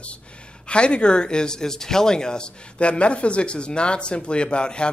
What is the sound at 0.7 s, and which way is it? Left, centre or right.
Speech, left.